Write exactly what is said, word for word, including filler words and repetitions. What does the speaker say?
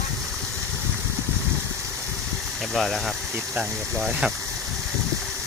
เรียบร้อยแล้วครับ ติดตั้งเรียบร้อยครับ